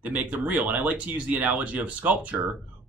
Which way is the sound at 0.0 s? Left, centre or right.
Centre.